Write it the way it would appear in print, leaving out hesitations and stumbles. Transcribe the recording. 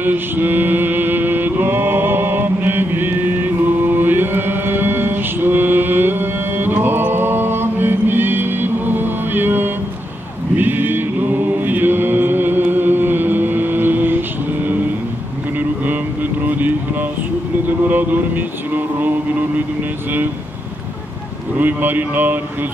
Miluiește, Doamne, miluiește, Doamne, miluiește. Încă ne rugăm pentru odihna sufletelor adormiților robilor lui Dumnezeu, roi marinari.